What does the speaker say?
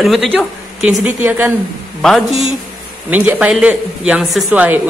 57, King CDT akan bagi Magic Pilot yang sesuai.